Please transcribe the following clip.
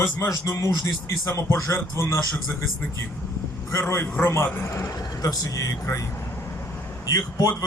Безмежну мужність і самопожертву наших захисників, героїв громади та всієї країни. Їх подвиг.